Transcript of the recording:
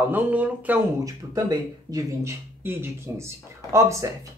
Não nulo, que é um múltiplo também de 20 e de 15. Observe.